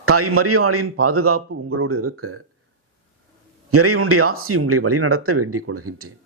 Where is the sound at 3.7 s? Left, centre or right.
Right.